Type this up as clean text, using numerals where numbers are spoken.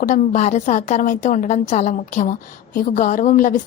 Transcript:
కూడా మీ భార్య సహకారం అయితే ఉండడం చాలా ముఖ్యము. మీకు గౌరవం లభిస్తుంది.